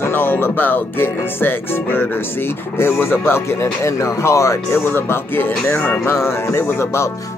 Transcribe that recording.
All about getting sex with her, see? It was about getting in her heart. It was about getting in her mind. It was about